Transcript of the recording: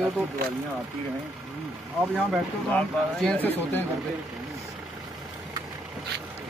तो दिवालियाँ आती रहें। आप यहाँ बैठते हो तो हम चैन से सोते हैं घर पे।